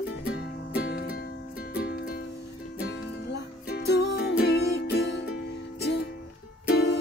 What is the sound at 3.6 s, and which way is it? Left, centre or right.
Music, left.